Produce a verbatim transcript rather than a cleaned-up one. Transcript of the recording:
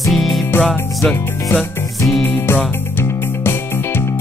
Zebra, z, z, zebra.